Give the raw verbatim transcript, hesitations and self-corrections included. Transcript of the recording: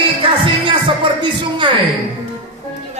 Kasihnya seperti sungai.